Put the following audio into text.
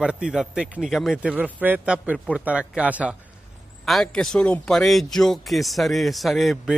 Partita tecnicamente perfetta per portare a casa anche solo un pareggio che sarebbe.